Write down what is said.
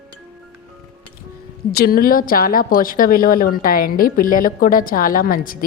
జున్నులో చాలా పోషక విలువలు ఉంటాయండి. పిల్లలకు కూడా చాలా మంచిది.